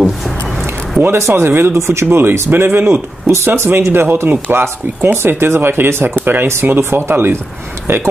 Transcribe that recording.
O Anderson Azevedo do Futebolês. Benevenuto, o Santos vem de derrota no Clássico e com certeza vai querer se recuperar em cima do Fortaleza.